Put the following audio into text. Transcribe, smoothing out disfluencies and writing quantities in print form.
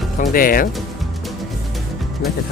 ทองแดง น่าจะ